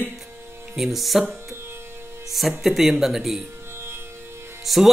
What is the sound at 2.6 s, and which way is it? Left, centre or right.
Speech, centre.